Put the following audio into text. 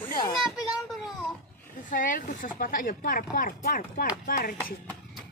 Udah. Nah, pegang dulu. Saya khusus patah aja par, par, par, par, par.